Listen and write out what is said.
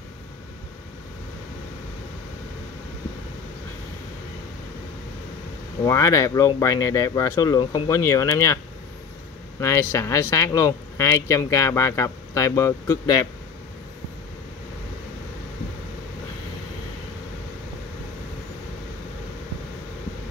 Quá đẹp luôn, bài này đẹp và số lượng không có nhiều anh em nha. Nay xả sát luôn, 200k 3 cặp, tay bơ cực đẹp.